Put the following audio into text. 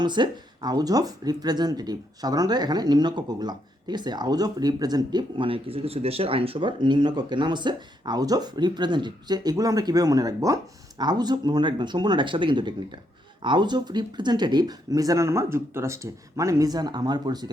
হচ্ছে house of representative. সাধারণত এখানে নিম্নকক্ষগুলো, ঠিক আছে? House of representative মানে কিছু কিছু দেশের আইনসভার নিম্নকক্ষের নাম হচ্ছে house of representative. যে এগুলো আমরা কীভাবে মনে রাখবো? হাউস অফ, মনে রাখবেন সম্পূর্ণ একসাথে কিন্তু টেকনিকটা। House of representative Mizan আমার যুক্তরাষ্ট্রে, মানে মিজান আমার পরিচিত।